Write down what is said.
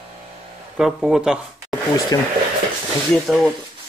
В капотах, допустим, где-то вот.